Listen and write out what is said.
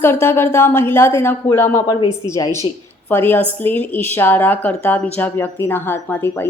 કરતા કરતા મહિલા તેના ખોળામાં પણ બેસતી જાય છે. ફરી અશ્લીલ ઇશારા કરતા બીજા વ્યક્તિના હાથમાંથી પૈસા.